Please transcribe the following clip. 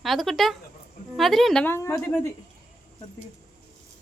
അത് കുട്ട മധുരമുണ്ടോ മാങ്ങ? മതി മതി.